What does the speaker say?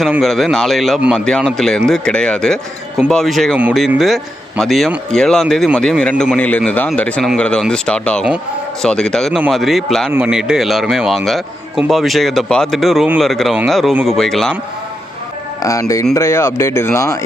தரிசனங்கிறது நாளையில் மத்தியானத்துலேருந்து கிடையாது. கும்பாபிஷேகம் முடிந்து மதியம் 7ஆம் தேதி மதியம் 2 மணிலேருந்து தான் தரிசனங்கிறத வந்து ஸ்டார்ட் ஆகும். ஸோ அதுக்கு தகுந்த மாதிரி பிளான் பண்ணிவிட்டு எல்லாருமே வாங்க. கும்பாபிஷேகத்தை பார்த்துட்டு ரூமில் இருக்கிறவங்க ரூமுக்கு போய்க்கலாம். அண்ட் இன்றைய அப்டேட் இதுதான்.